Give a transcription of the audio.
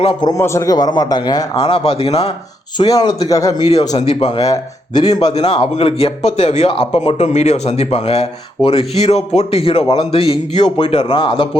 ப்ரொமோஷனுக்கு வரமாட்டாங்க. ஆனால் பார்த்தீங்கன்னா சுயநலத்துக்காக மீடியாவை சந்திப்பாங்க. திடீர்னு பார்த்தீங்கன்னா அவங்களுக்கு எப்போ தேவையோ அப்போ மட்டும் மீடியாவை சந்திப்பாங்க. ஒரு ஹீரோ, போட்டி ஹீரோ வளர்ந்து எங்கேயோ போயிட்டாருன்னா அதை.